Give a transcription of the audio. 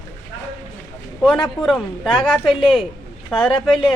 Konapuram, రాగాపల్లి, సదరపల్లి.